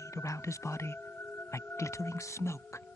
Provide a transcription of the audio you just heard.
Around his body like glittering smoke.